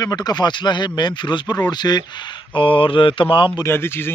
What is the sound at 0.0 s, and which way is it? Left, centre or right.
Speech, left.